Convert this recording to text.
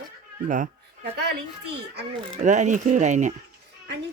เหรอ แล้วก็ลิ้นจี่องุ่น แล้วอันนี้คืออะไรเนี่ย อันนี้